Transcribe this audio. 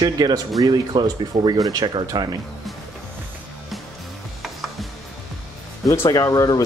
Should get us really close before we go to check our timing. It looks like our rotor was